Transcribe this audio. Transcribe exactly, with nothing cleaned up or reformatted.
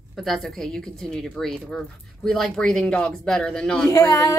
But that's okay. You continue to breathe. We're, we like breathing dogs better than non-breathing.